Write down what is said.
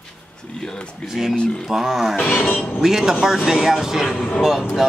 So yeah, let's get Jimmy into it. Bond. We hit the first day out shit and we fucked up.